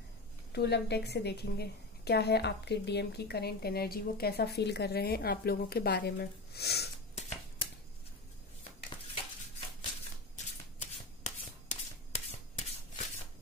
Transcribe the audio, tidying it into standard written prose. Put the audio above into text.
True love deck से देखेंगे क्या है आपके डीएम की करंट एनर्जी, वो कैसा फील कर रहे हैं आप लोगों के बारे में।